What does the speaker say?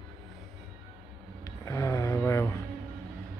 Well.